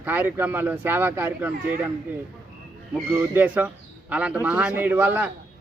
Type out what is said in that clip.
కార్యక్రమాలు, సేవా కార్యక్రమం చేయడానికి ముఖ్య ఉద్దేశం. అలాంటి మహనీయుడి వల్ల.